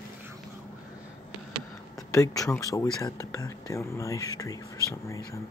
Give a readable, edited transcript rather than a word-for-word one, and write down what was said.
The big trucks always had to back down my street for some reason.